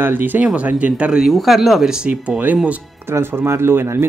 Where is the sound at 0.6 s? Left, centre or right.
Right.